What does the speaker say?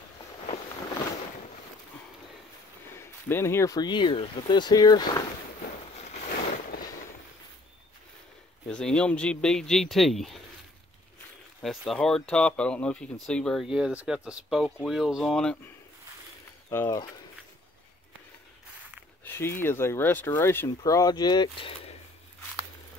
Been here for years, but this here is the MGB GT. That's the hard top. I don't know if you can see very good. It's got the spoke wheels on it. She is a restoration project.